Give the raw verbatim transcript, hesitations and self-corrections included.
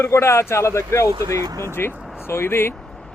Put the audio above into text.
కూడా చాలా దగ్గరే అవుతుంది ఇటు నుంచి. సో ఇది.